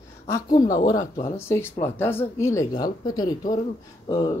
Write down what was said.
Acum, la ora actuală, se exploatează ilegal pe teritoriul